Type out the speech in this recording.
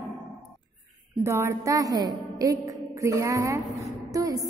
दौड़ता है एक क्रिया है, तो।